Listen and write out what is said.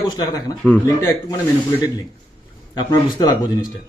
Post লেখা থাকে না, লিঙ্কটা একটু মানে ম্যানিপুলেটেড লিঙ্ক, আপনারা বুঝতে লাগবো জিনিসটা।